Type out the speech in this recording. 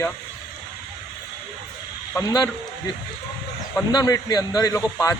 15 મિનિટની અંદર એ લોકો.